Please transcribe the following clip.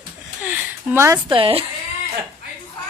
मस्त है।